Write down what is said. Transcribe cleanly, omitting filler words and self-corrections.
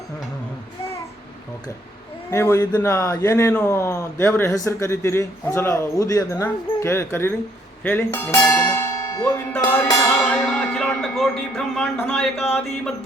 ಹ್ಞೂ ಹ್ಞೂ ಹ್ಞೂ ಓಕೆ. ನೀವು ಇದನ್ನು ಏನೇನು ದೇವರ ಹೆಸರು ಕರಿತೀರಿ? ಒಂದ್ಸಲ ಊದಿ ಅದನ್ನು ಕರೀರಿ, ಹೇಳಿ ನಿಮ್ಮ ಇದನ್ನು. ಗೋವಿಂದ ಹರಿ ನಾರಾಯಣ ಅಖಿಲಾಂಡ ಕೋಟಿ ಬ್ರಹ್ಮಾಂಡ ನಾಯಕ ಆದಿ.